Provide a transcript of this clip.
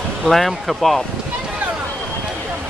Lamb kebab.